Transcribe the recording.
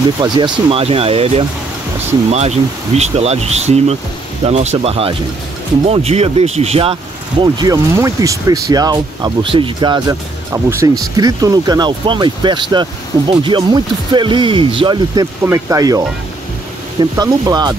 Poder fazer essa imagem aérea, essa imagem vista lá de cima da nossa barragem. Um bom dia desde já, bom dia muito especial a você de casa, a você inscrito no canal Fama e Festa, um bom dia muito feliz. E olha o tempo como é que tá aí, ó. O tempo tá nublado.